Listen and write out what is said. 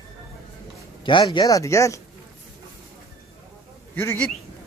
Gel gel hadi gel. Yürü git.